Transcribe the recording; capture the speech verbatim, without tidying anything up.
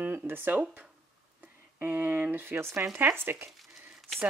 The soap, and it feels fantastic. So.